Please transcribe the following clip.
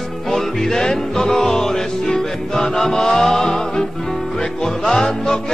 Olviden dolores y vengan a amar, recordando que.